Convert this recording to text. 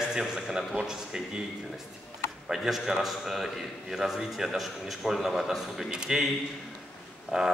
В законотворческой деятельности, поддержка и развитие внешкольного досуга детей.